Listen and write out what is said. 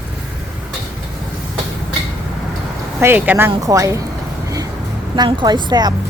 พระเอกก็นั่งคอย นั่งคอยแซบ